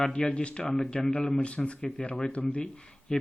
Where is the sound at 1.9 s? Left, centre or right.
Centre.